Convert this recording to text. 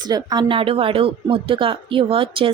అన్నాడు వాడు ముద్దుగా. You watch.